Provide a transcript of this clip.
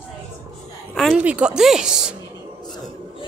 And we got this.